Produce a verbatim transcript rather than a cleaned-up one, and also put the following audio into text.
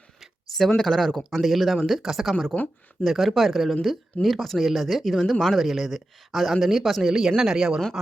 செவந்த கலராக இருக்கும். அந்த எள்ளு தான் வந்து கசக்காமல் இருக்கும். இந்த கருப்பாக இருக்கிற எள்ளு வந்து நீர்ப்பாசன எள்ளு அது. இது வந்து மானவரி எள்ளு. இது அது அந்த நீர்ப்பாசன எள்ளு எண்ணெய் நிறையா வரும்.